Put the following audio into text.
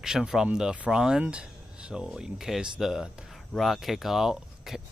From the front end, so in case the rod kick out,